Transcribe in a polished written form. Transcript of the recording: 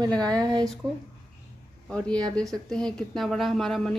लगाया है इसको। और ये आप देख सकते हैं कितना बड़ा हमारा मनी।